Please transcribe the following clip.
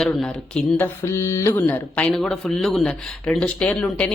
ఉన్నారు, కింద ఫుల్గా ఉన్నారు, పైన కూడా ఫుల్గా ఉన్నారు. 2 స్టేర్లు ఉంటేనే.